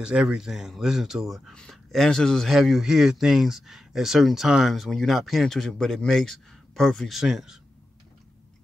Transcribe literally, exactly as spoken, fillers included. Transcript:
It's everything. Listen to it. Ancestors have you hear things at certain times when you're not paying attention, but it makes perfect sense.